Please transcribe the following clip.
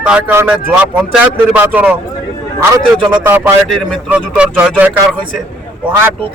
তাৰ কাৰণে যোৱা পঞ্চায়ত নিৰ্বাচনত ভাৰতীয় জনতা পাৰ্টীৰ মিত্ৰজোঁটৰ জয় জয়কাৰ হৈছে। অহা।